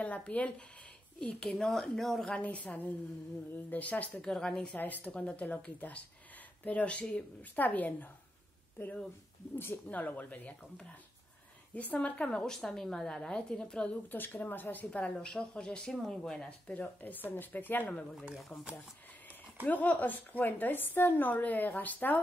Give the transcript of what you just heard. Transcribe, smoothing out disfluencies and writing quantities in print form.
En la piel y que no organizan el desastre que organiza esto cuando te lo quitas. Pero sí, está bien. Pero sí, no lo volvería a comprar. Y esta marca me gusta a mí, Madara, ¿eh? Tiene productos, cremas así para los ojos y así muy buenas. Pero esta en especial no me volvería a comprar. Luego os cuento, esto no lo he gastado.